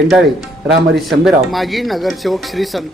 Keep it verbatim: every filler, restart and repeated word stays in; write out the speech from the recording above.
हेंडाळे, रामहरी संभेराव, माजी नगरसेवक श्री संत.